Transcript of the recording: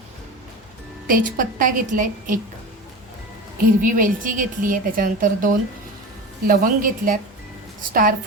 तेजपत्ता घेतला आहे, एक हिरवी वेलची घेतली आहे, त्याच्यानंतर 2 लवंग घेतल्यात, स्टार.